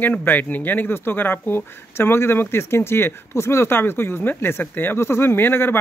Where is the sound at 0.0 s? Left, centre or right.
Left.